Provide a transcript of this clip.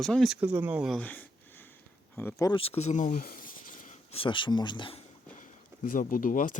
Замість Казанови, але поруч з Казановою все, що можна забудувати.